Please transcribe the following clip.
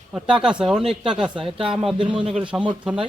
টাকা চায়, অনেক টাকা চায়, এটা আমাদের মনে করে সামর্থ্য নাই।